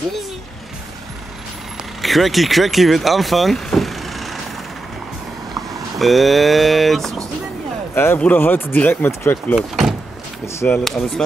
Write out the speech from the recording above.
Cracky Cracky wird anfangen. Was suchst du denn jetzt? Bruder, heute direkt mit Crackblock. Ist ja alles klar?